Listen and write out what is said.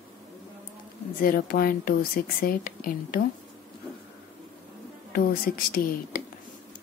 0.268 into 268.